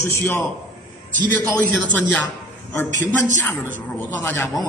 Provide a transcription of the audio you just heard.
是需要级别高一些的专家。而评判价格的时候，我告诉大家，往往。